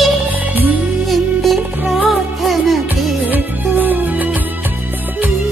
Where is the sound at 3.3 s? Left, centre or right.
Right.